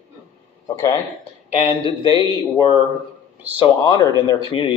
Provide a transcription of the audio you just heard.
Okay? And they were so honored in their community.